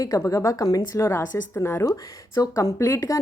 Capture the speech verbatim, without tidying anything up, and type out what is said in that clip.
గబగబా కమెంట్స్లో రాసేస్తున్నారు. సో కంప్లీట్గా.